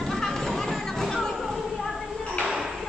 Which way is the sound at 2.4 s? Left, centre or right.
Centre.